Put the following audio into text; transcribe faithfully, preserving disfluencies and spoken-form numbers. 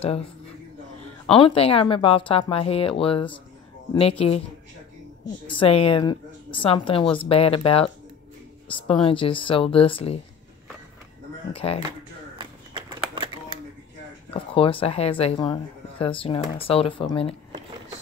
Stuff. Only thing I remember off the top of my head was Nikki saying something was bad about sponges, so thusly. Okay. Of course, I had Avon because, you know, I sold it for a minute.